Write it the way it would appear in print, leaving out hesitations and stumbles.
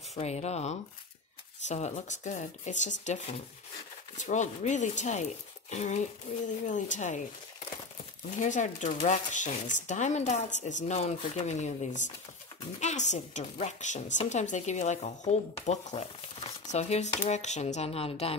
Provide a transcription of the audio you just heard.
Fray at all. So it looks good. It's just different. It's rolled really tight. All right, really, really tight. And here's our directions. Diamond Dotz is known for giving you these massive directions. Sometimes they give you like a whole booklet. So here's directions on how to diamond.